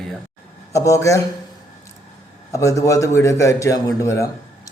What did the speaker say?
അപ്പോൾ ഓക്കെ, അപ്പോൾ ഇതുപോലത്തെ വീഡിയോ ഒക്കെ ആയിട്ട് ഞാൻ വീണ്ടും വരാം.